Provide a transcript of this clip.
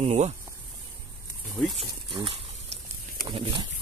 Nua. Ui. Ui. Banyak dia.